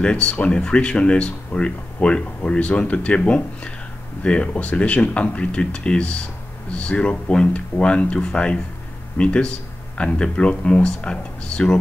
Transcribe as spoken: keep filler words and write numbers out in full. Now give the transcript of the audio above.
Oscillates on a frictionless hori- horizontal table. The oscillation amplitude is zero point one two five meters and the block moves at zero.